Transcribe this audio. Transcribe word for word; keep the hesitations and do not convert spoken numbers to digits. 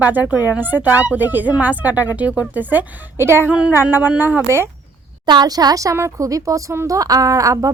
বাজার করে আনছে। তো আপু দেখি যে মাছ কাটাকাটিও করতেছে, এটা এখন রান্না বান্না হবে। তাল শাঁস আমার খুবই পছন্দ, আর আব্বা।